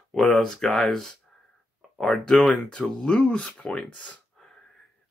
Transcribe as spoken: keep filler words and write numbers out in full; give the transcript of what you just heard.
What us guys are doing to lose points.